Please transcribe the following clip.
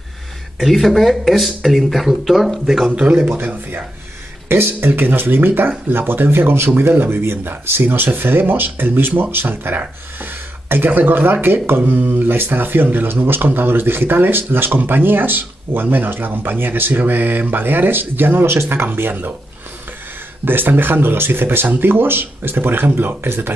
El ICP es el interruptor de control de potencia. Es el que nos limita la potencia consumida en la vivienda. Si nos excedemos, el mismo saltará. Hay que recordar que con la instalación de los nuevos contadores digitales, las compañías, o al menos la compañía que sirve en Baleares, ya no los está cambiando. Están dejando los ICPs antiguos. Este, por ejemplo, es de